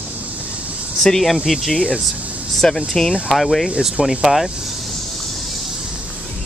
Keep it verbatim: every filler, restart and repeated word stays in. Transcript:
City M P G is seventeen, highway is twenty-five.